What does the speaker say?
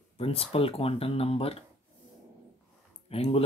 Principal quantum number, angular.